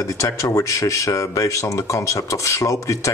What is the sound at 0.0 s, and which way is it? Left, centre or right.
Speech, left.